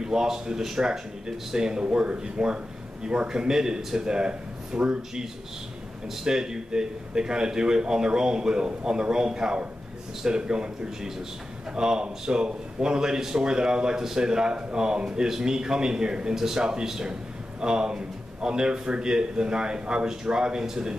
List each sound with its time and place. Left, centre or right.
0.0 s a man's voice: centre
6.0 s a man's voice: centre